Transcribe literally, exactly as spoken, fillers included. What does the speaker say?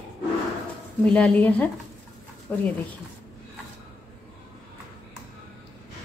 मिला लिया है। और ये देखिए।